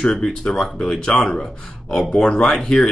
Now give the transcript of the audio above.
Tribute to the rockabilly genre, are born right here.